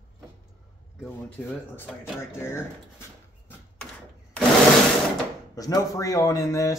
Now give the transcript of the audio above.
Go into it, looks like it's right there. There's no Freon in this.